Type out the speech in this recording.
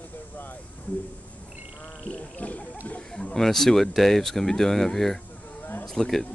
I'm going to see what Dave's going to be doing over here. Let's look at